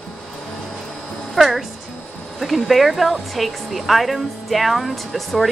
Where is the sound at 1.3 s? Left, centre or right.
Centre.